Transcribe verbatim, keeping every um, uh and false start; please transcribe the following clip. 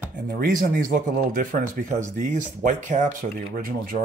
And the reason these look a little different is because these white caps are the original jar.